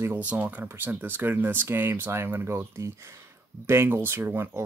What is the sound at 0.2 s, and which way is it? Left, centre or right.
Speech, centre.